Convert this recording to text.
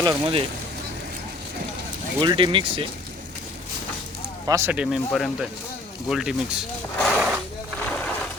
कलरमध्ये गोल्टी मिक्स आहे. 65 mm पर्यंत आहे गोल्टी मिक्स.